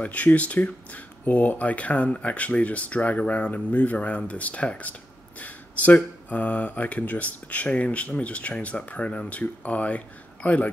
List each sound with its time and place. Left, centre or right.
0.0 s speech: left